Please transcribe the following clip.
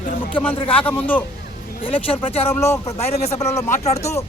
మీరు ముఖ్యమంత్రి కాకముందు ఎలక్షన్ ప్రచారంలో బహిరంగ సభలలో మాట్లాడుతూ.